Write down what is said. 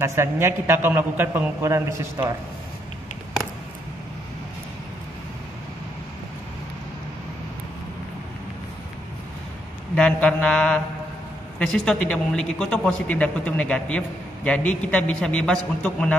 Nah, selanjutnya kita akan melakukan pengukuran resistor. Dan karena resistor tidak memiliki kutub positif dan kutub negatif, jadi kita bisa bebas untuk